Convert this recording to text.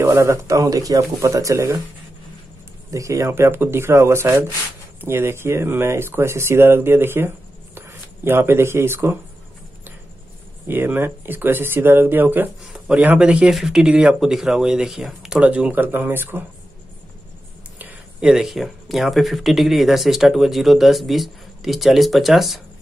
ये वाला रखता हूँ, देखिए आपको पता चलेगा। देखिए यहाँ पे आपको दिख रहा होगा शायद, ये देखिए मैं इसको ऐसे सीधा रख दिया। देखिए यहाँ पे देखिए इसको, ये मैं इसको ऐसे सीधा रख दिया, ओके। और यहाँ पे देखिए 50 डिग्री आपको दिख रहा होगा, ये देखिए थोड़ा जूम करता हूँ मैं इसको, ये देखिए यहाँ पे 50 डिग्री इधर से स्टार्ट हुआ, 0 10 20 30 40 50।